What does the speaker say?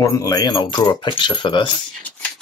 Importantly, and I'll draw a picture for this.